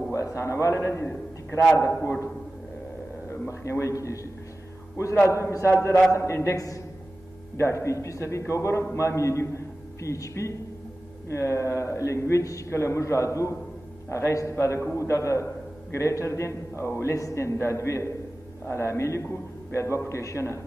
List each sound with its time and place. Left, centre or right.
0.1 s a man's voice: left
3.3 s a man's voice: left